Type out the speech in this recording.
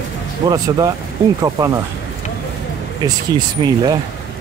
Burası da Unkapanı eski ismiyle.